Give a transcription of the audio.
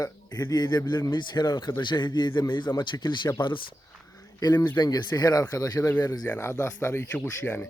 Hediye edebilir miyiz? Her arkadaşa hediye edemeyiz ama çekiliş yaparız. Elimizden gelse her arkadaşa da veririz yani. Adı astarı iki kuş yani.